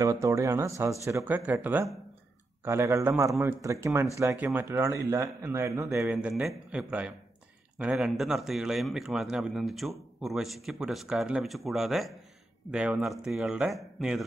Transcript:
ആരവത്തോടെയാണ് സദസ്യരൊക്കെ കേട്ടത്. കലകളുടെ മർമ്മം ഇത്രയ്ക്ക് മനസ്സിലാക്കിയ മറ്റൊരാൾ ഇല്ല എന്നായിരുന്നു ദേവേന്ദ്രന്റെ അഭിപ്രായം. അങ്ങനെ രണ്ട് നർത്തകികളെയും വിക്രമാദിത്യൻ അഭിനന്ദിച്ചു. ഉർവശിക്ക് പുരസ്കാരം ലഭിച്ചു. കൂടാതെ ദേവനർത്തകികളുടെ നേതൃത്വം.